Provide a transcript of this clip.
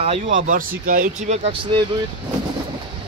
Обсекаю тебя как следует.